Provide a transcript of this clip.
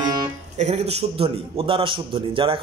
এখানে কিন্তু শুদ্ধ নি, উদারা শুদ্ধ নি। যারা।